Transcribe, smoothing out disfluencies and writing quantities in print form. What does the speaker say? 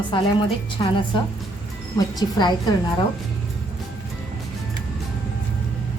मसाल्यामध्ये छान असं मच्छी फ्राय करणार आहोत.